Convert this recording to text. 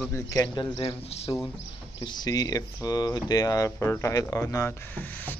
Probably candle them soon to see if they are fertile or not.